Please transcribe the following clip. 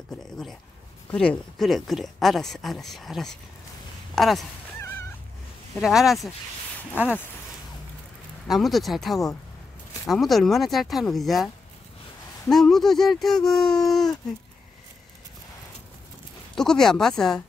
그래, 그래, 그래, 그래, 그래. 알았어, 알았어, 알았어, 알았어. 그래, 알았어, 알았어. 나무도 잘 타고. 나무도 얼마나 잘 타노, 그자? 나무도 잘 타고. 두꺼비 안 봤어?